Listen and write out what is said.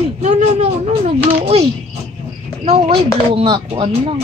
No, no, no, no, no, blue, uy. No way, blue nga kuan lang.